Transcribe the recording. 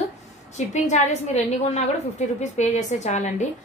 Shipping charges మీరు ఎన్ని కొన్నా కూడా 50 రూపీస్ పే చేస్తే చాలండి.